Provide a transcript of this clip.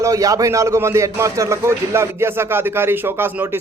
54 మంది హెడ్ మాస్టర్లకు జిల్లా విద్యాశాఖ అధికారి షోకాస్ notice.